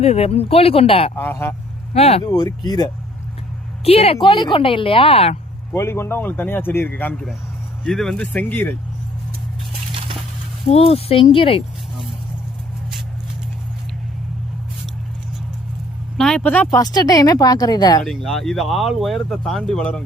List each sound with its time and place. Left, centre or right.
0.0 s a woman's voice: left
1.2 s speech: centre
1.9 s a woman's voice: left
5.7 s speech: centre
10.7 s a woman's voice: left
16.1 s speech: centre
18.0 s speech: centre